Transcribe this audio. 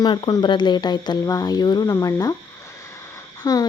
ಮಾಡ್ಕೊಂಡು ಬರೋದು ಲೇಟ್ ಆಯ್ತಲ್ವಾ. ಇವರು ನಮ್ಮಣ್ಣ.